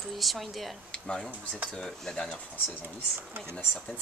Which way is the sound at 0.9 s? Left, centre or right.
Centre.